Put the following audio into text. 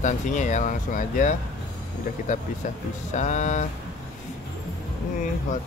Substansinya ya, langsung aja udah kita pisah-pisah. Ini hot.